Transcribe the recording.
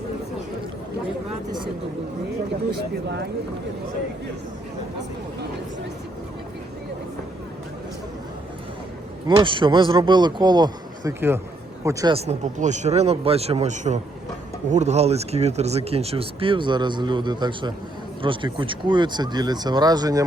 Зібратися до води, іду співаю. Ну що, ми зробили коло таке почесне по площі Ринок. Бачимо, що гурт "Галицький вітер" закінчив спів. Зараз люди так ще трошки кучкуються, діляться враженнями.